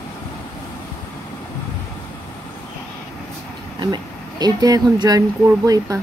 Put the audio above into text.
আমি এটা এখন জয়েন করব এই।